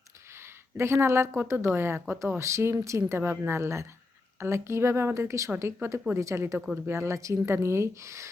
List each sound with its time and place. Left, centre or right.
0.8 s speech: right